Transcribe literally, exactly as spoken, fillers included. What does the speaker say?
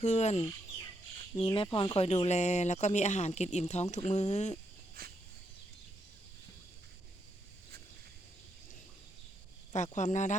พื่อน มีแม่พรคอยดูแล แล้วก็มีอาหารกินอิ่มท้องทุกมื้อ ฝากความน่ารัก